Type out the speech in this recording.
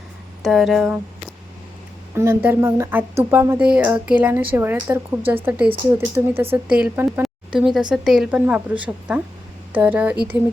तर नंतर मग तुपामध्ये केल्याने शेवया तर खूप जास्त टेस्टी होते. तुम्ही तसं तेल पण वापरू शकता. तर इथे मी.